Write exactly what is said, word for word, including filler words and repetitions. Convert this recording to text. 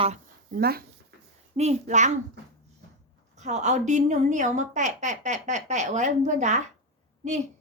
เห็นไหม นี่รัง เขาเอาดินเหนียวๆมาแปะแปะแปะแปะแปะไว้เพื่อนๆจ๋า นี่